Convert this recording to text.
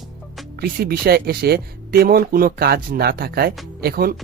কৃষি বিষয়ে এসে তেমন কোনো কাজ না থাকায় এখন।